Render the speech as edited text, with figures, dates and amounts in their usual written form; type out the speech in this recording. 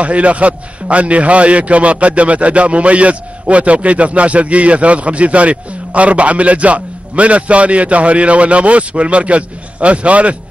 إلى خط النهاية، كما قدمت أداء مميز وتوقيت 12 دقيقة 53 ثانية 4 من الأجزاء من الثانية. تهانينا والناموس. والمركز الثالث.